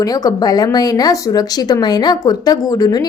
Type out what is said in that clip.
ఒక బలమైన, సురక్షితమైన కొత్త గూడును.